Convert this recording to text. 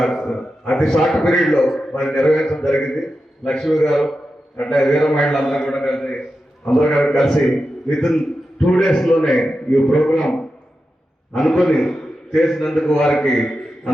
అతి షార్ట్ పీరియడ్లో వారిని నిర్వహించడం జరిగింది. లక్ష్మి గారు అంటే వీర మహిళలందరూ కూడా కలిసి, అందరూ కలిసి వితిన్ 2 డేస్లోనే ఈ ప్రోగ్రాం అనుకుని చేసినందుకు వారికి.